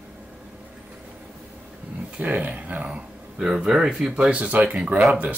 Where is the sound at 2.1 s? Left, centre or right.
Right.